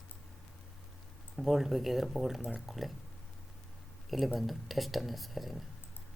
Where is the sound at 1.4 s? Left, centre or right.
Centre.